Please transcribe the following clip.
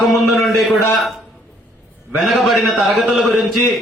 ముందు నుండి కూడా వెనకబడిన తరగతుల గురించి.